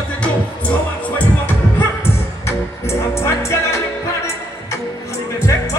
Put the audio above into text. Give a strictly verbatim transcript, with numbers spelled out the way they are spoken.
So watch where you are. Huh. A bad girl a lick party. And if you check.